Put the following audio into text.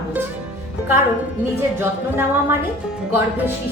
বলছি, কারণ নিজের যত্ন নেওয়া মানে গর্ভের শিশু।